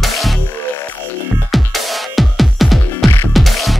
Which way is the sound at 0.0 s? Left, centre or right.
Centre.